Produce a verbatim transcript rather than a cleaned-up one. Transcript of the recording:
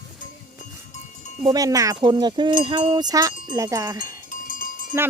บ่แม่นหน้าพลก็คือเฮาชะแล้วก็ น้ำ